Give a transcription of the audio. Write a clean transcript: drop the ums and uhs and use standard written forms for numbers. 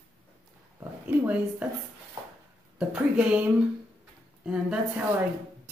But anyways, that's the pregame, and that's how I